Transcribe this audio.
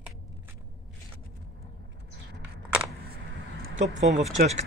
Топвам в чашката.